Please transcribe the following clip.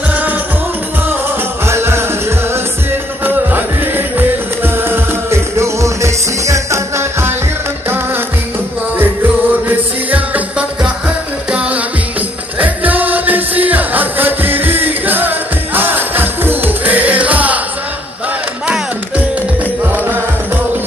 Ala Yasin Habibillah. Indonesia tanah air kami, Indonesia kebanggaan kami, Indonesia harga diri kami, akan ku bela sampai mati.